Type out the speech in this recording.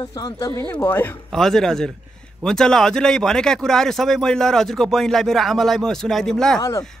सन्चो पनि भयो। हजुर हजुर, हुन्छ ल। हजुरलाई भनेका कुराहरू सबै मैले ल हजुरको बहिनीलाई, मेरो आमालाई म सुनाइदिउँला।